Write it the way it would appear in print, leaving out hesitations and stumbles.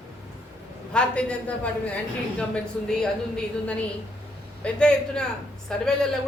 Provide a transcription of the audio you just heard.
Bharatiya Janata party మీద anti incumbence ఉంది, అది ఉంది, ఇది ఉందని పెద్ద ఎత్తున సర్వేలలో.